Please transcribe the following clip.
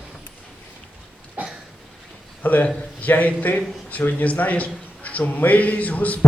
Але я і ти сьогодні знаєш, що милість Господня.